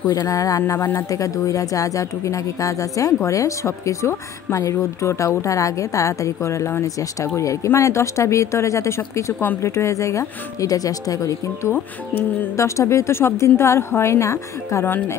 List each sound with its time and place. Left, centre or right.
0.1 s speech: left
1.1 s speech: left
11.7 s speech: left